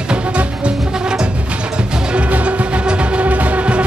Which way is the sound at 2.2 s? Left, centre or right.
Right.